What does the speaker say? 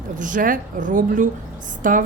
Вже роблю, ставлю.